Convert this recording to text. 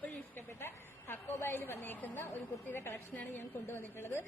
ഇഷ്ടപ്പെട്ട ഹക്കോബയിൽ വന്നേക്കുന്ന ഒരു കുർത്തിയുടെ കളക്ഷനാണ് ഞാൻ കൊണ്ടുവന്നിട്ടുള്ളത്.